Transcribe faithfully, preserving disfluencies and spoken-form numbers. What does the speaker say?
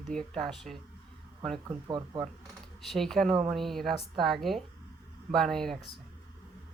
দুই একটা আসে অনেকক্ষণ পর পর, সেইখানেও মানে রাস্তা আগে বানিয়ে রাখছে।